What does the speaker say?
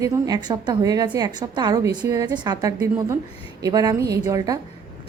দেখুন এক সপ্তাহ হয়ে গেছে, এক সপ্তাহ আরও বেশি হয়ে গেছে, 7-8 দিন মতন। এবার আমি এই জলটা